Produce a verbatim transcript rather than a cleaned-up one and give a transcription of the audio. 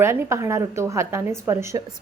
डोळ्यांनी पाहणार होतो, हाताने स्पर्श.